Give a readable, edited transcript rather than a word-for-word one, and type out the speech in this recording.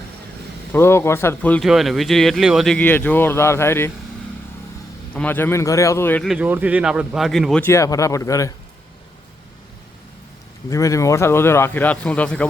થોડોક વરસાદ ફૂલ થયો હોય ને વીજળી એટલી વધી ગઈ છે, જોરદાર થાય રહી. હમણાં જમીન ઘરે આવતો તો એટલી જોરથી થઈને આપણે ભાગીને પહોંચી આવ્યા ફટાફટ ઘરે. ધીમે ધીમે વરસાદ વધેરો, આખી રાત શું થશે ખબર.